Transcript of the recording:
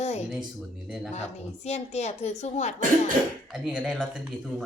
อยู่ในสูตรนี้เลยนะครับผม เซียนเตี้ยถือสุงวดบ่จ้ะ อันนี้ก็ได้ลอตเตอรี่ทุกงวด